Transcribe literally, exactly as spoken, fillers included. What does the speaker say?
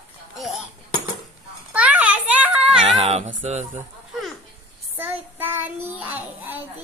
我还是啊好，不是不是。所以当你爱爱。